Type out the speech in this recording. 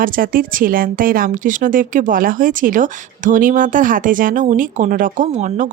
জাতির ছিলেন। তাই রামকৃষ্ণদেবকে বলা হয়েছিল ধনী মাতার হাতে যেন উনি কোনো রকম অন্ন।